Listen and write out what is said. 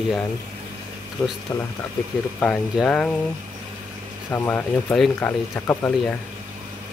Terus setelah tak pikir panjang sama nyobain kali cakep kali ya.